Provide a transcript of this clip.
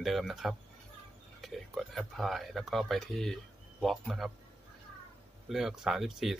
เดิมนะครับ โอเค กด apply แล้วก็ไปที่ Walk นะครับ เลือก 34